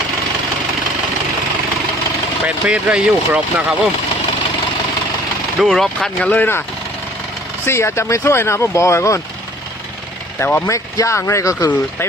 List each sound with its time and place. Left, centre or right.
2.5 s speech: centre
5.5 s speech: centre
6.3 s speech: left
7.6 s speech: left
10.4 s speech: left
10.9 s speech: left